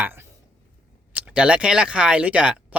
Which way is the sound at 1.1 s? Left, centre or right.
Right.